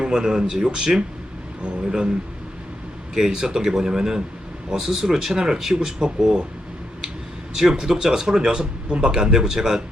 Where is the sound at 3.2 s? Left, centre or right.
Centre.